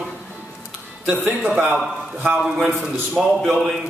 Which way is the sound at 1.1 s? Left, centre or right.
Centre.